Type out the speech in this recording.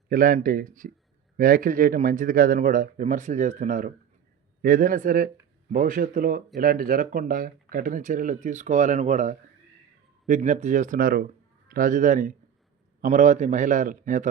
ఇలాంటి వ్యాఖ్యలు చేయడం మంచిది కాదని కూడా విమర్శలు చేస్తున్నారు. ఏదైనా సరే భవిష్యత్తులో ఇలాంటి జరగకుండా కఠిన చర్యలు తీసుకోవాలని కూడా విజ్ఞప్తి చేస్తున్నారు రాజధాని అమరావతి మహిళా నేతలు.